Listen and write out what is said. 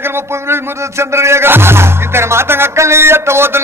30 చంద్రరేఖ ఇద్దరు మాత అక్కల్ని ఎత్తబోతున్నారు.